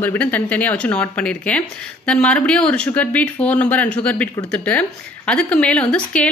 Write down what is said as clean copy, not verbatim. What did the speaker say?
பீடும் தனித்தனியாக வச்சு நாட் பண்ணியிருக்கேன். தென் மறுபடியும் ஒரு sugar bead, 4 number and sugar bead கொடுத்துட்டு அதுக்கு மேலே வந்து ஸ்கேல்.